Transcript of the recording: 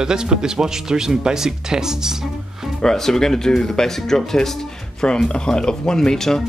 Let's put this watch through some basic tests. Alright, so we're going to do the basic drop test from a height of 1 meter.